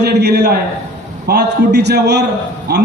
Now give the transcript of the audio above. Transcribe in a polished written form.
Budget गेलेलं आहे. 5 कोटीच्या वर.